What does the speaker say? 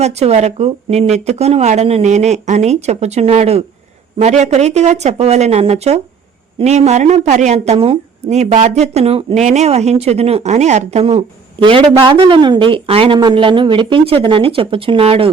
వచ్చు వరకు నిన్నెత్తుకొని వాడను నేనే అని చెప్పుచున్నాడు. మరి ఒక రీతిగా చెప్పవలెనన్నచో నీ మరణ పర్యంతము నీ బాధ్యతను నేనే వహించుదును అని అర్థము. 7 బాధల నుండి ఆయన మనలను విడిపించెదనని చెప్పుచున్నాడు.